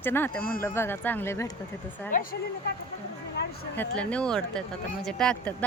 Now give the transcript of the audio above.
नव्हत्या म्हणलं बघा चांगले भेटतात तिथं साड्या. ह्यातल्या निवडतात आता, म्हणजे टाकतात.